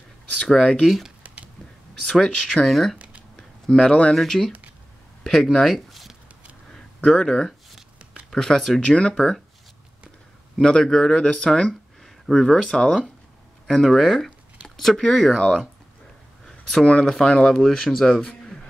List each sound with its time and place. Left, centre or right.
0.5 s speech: centre
0.8 s speech: centre
1.2 s a sound: right
2.0 s speech: centre
3.0 s a sound: right
3.3 s tick-tock: centre
4.1 s speech: centre
8.8 s speech: centre
10.6 s speech: centre
16.4 s a sound: centre
17.1 s speech: centre